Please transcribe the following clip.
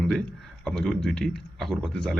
দিয়ে আপনাকে ওই দুইটি আগরবাতি জ্বালিয়ে।